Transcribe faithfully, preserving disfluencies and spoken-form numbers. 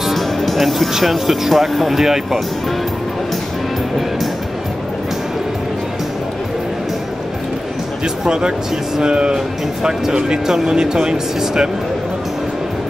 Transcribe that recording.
And to change the track on the iPod. This product is uh, in fact a little monitoring system.